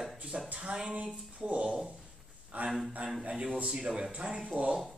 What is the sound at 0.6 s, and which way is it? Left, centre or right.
Speech, right.